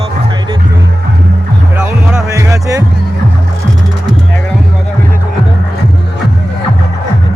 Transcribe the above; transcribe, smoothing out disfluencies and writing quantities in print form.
সাইডে রাউন্ড মারা হয়ে গেছে, এক রাউন্ড বাঁধা হয়েছে চুমুতে।